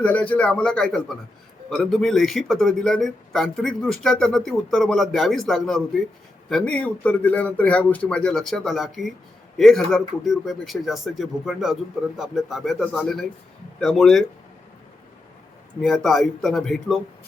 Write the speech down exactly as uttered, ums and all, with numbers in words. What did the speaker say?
झाले असेल आम्हाला काय कल्पना, परंतु मी लेखी पत्र दिल्याने तांत्रिकदृष्ट्या त्यांना ती उत्तरं मला द्यावीच लागणार होती. त्यांनी ही उत्तर दिल्यानंतर ह्या गोष्टी माझ्या लक्षात आल्या की एक हजार कोटी रुपयापेक्षा जास्तचे भूखंड अजूनपर्यंत आपल्या ताब्यातच आले नाही. त्यामुळे मी आता आयुक्तांना भेटलो.